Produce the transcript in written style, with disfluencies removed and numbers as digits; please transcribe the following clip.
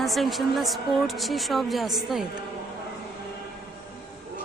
ह्या सेक्शनला स्पोर्ट्सची शॉप जास्त आहेत.